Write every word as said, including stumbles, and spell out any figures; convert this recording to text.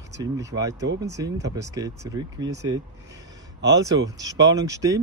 Ziemlich weit oben sind, aber es geht zurück, wie ihr seht. Also, die Spannung stimmt.